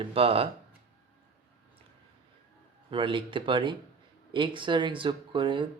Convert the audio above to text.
বা আমরা লিখতে পারি এক্স আর এক্স যোগ করে।